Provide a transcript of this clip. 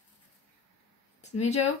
It's me, Joe.